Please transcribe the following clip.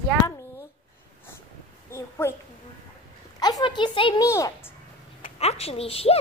Yummy. Wait, I thought you said meat. Actually, she